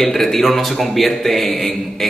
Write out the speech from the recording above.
El retiro no se convierte en